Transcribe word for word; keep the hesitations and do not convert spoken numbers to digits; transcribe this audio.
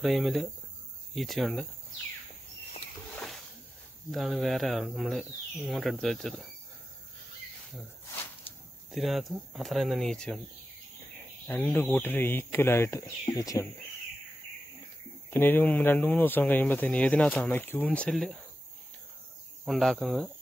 ഫ്രെയിമിൽ ഈച്ചയുണ്ട്. ഇതാണ് വേറെ നമ്മൾ ഇങ്ങോട്ടെടുത്ത് വെച്ചത്. ഇതിനകത്തും അത്രയും തന്നെ ഈച്ചയുണ്ട്. രണ്ട് കൂട്ടിലും ഈക്വലായിട്ട് ഈച്ചയുണ്ട്. പിന്നെ ഒരു രണ്ട് മൂന്ന് ദിവസം കഴിയുമ്പോഴത്തേന് ഏതിനകത്താണ് ക്യൂൻ സെല്ല് ഉണ്ടാക്കുന്നത്.